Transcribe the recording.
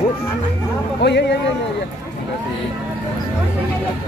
Oh iya. Terima kasih.